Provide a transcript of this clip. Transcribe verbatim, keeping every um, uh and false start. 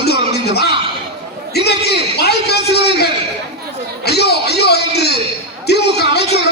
கொண்டு வர முடிந்ததா? இன்றைக்கு வாய் பேசுகிறீர்கள், ஐயோ ஐயோ என்று திமுக அமைச்சர்கள்.